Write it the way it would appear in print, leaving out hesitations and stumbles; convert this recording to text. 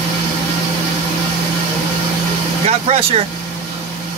Got pressure.